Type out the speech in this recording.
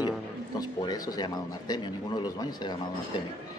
Entonces por eso se llama Don Artemio, ninguno de los dueños se llama Don Artemio.